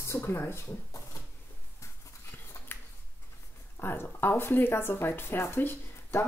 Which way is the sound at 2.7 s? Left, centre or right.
Left.